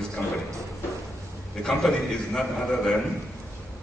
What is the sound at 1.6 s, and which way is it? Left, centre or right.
A man's voice, centre.